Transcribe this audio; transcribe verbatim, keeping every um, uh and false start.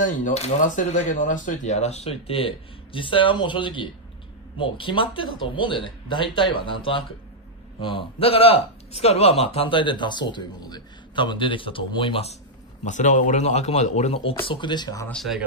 にの乗らせるだけ乗らしといてやらしといて、実際はもう正直、もう決まってたと思うんだよね。大体はなんとなく。うん。だから、スカルはまあ単体で出そうということで、多分出てきたと思います。まあそれは俺のあくまで俺の憶測でしか話してないから。